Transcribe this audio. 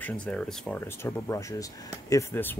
Options there as far as turbo brushes if this